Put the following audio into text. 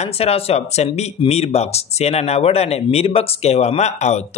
Answer આવશે option B, મીરબક્ષ. સેનાના વડાને મીરબક્ષ કહેવામાં આવતો.